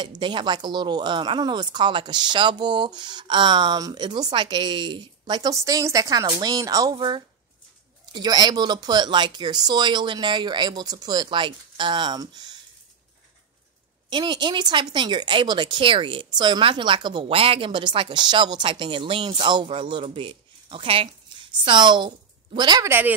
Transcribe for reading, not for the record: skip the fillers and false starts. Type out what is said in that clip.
They have like a little, I don't know, it's called like a shovel. It looks like those things that kind of lean over. You're able to put like your soil in there. You're able to put like any type of thing. You're able to carry it. So it reminds me like of a wagon, but it's like a shovel type thing. It leans over a little bit. Okay. So whatever that is.